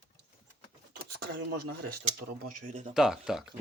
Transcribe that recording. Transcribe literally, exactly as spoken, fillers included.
Тут з краю можна гризти, то робочу йде там. Так, так.